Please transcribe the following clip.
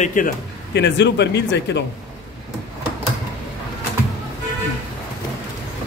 كده، تنزله برميل زي كده اهو.